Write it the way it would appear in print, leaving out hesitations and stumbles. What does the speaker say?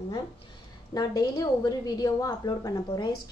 நான் டெய்லி ஒவ்வொரு வீடியோவாக அப்லோட் பண்ண போகிறேன்.